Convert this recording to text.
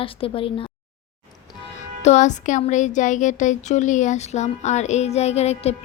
আসতে পারি না। তো আজকে আমরা এই জায়গাটায় চলে আসলাম। আর এই জায়গার একটা।